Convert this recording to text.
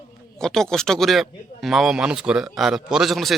কত কষ্ট করে মা বাবা মানুষ করে, আর পরে যখন সে